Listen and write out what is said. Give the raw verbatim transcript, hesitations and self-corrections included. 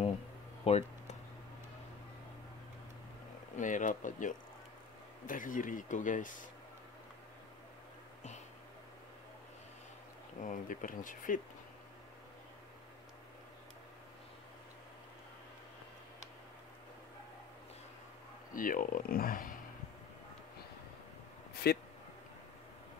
Port. Nahirapan yung daliri ko, guys. Oh, hindi pa rin siya fit. Yun. Fit.